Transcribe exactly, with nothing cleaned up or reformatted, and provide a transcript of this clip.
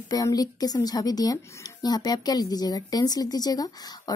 पे हम लिख के समझा भी दिए। यहाँ पे आप क्या लिख दीजिएगा, टेंस लिख दीजिएगा और।